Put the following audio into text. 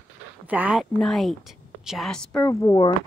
That night, Jasper wore